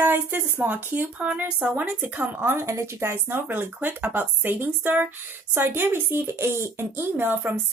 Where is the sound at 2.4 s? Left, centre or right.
Right.